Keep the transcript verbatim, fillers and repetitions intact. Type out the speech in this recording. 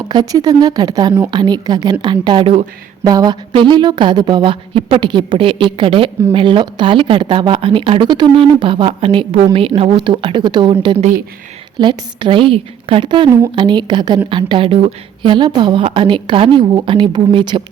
ఖచ్చితంగా కడతాను అని గగన్ అంటాడు. బావా, పెళ్లిలో కాదు బావా, ఇప్పటికిప్పుడే ఇక్కడే మెళ్ళో తాళి కడతావా అని అడుగుతున్నాను బావా అని భూమి నవ్వుతూ అడుగుతూ ఉంటుంది. Let's try, కడతాను అని గగన్ అంటాడు. ఎలా బావా అని కానివ్వు అని భూమి చెప్తూ.